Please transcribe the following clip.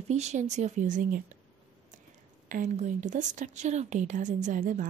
Efficiency of using it. And going to the structure of data inside the.